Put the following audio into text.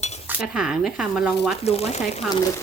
กระถางนะคะมาลองวัดดูว่าใช้ความลึก